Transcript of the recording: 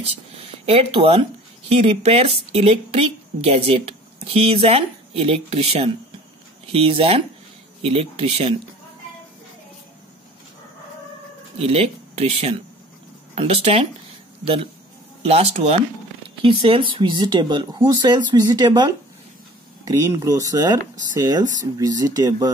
Eighth one, he repairs electric gadget. He is an electrician. He is an electrician. Electrician. Understand? The last one, he sells vegetable. Who sells vegetable? Green grocer sells vegetable.